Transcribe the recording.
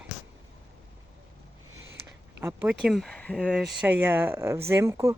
А потім ще я взимку.